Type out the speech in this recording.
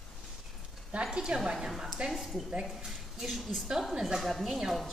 Takie działania ma ten skutek, iż istotne zagadnienia.